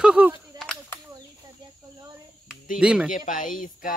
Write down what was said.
Dime. ¿Qué país?